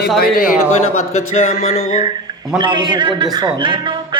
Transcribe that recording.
బయట ఏడిపోయినా బతకచ్చు కదమ్మా నువ్వు. అమ్మ, నా కోసం ఒకటి చేస్తావా నువ్వు? నన్ను.